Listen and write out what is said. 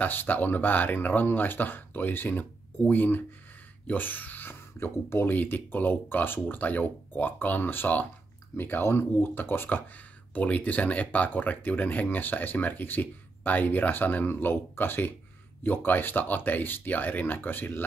Tästä on väärin rangaista toisin kuin jos joku poliitikko loukkaa suurta joukkoa kansaa, mikä on uutta, koska poliittisen epäkorrektiuden hengessä esimerkiksi Päivi Räsänen loukkasi jokaista ateistia erinäköisillä.